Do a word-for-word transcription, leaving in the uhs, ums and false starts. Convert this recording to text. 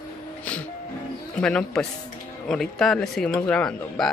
Bueno, pues ahorita le seguimos grabando. Bye.